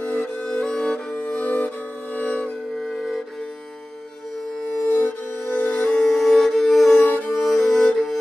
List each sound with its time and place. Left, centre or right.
0.4 s music: centre
1.1 s music: left
2.8 s music: centre
5.0 s music: centre